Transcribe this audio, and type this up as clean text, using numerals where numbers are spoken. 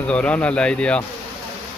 زوراں نال لائی رہیا۔